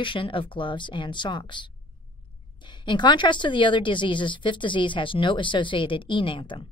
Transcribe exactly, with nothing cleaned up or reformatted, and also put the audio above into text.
Of gloves and socks. In contrast to the other diseases, fifth disease has no associated enanthem.